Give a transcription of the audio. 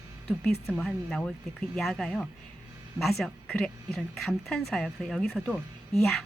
Du bist 뭐 한 나올 때 그 ja가요. 맞아, 그래, 이런 감탄사예요. 그래서 여기서도 ja.